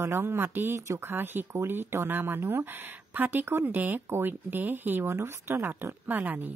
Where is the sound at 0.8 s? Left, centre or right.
Right.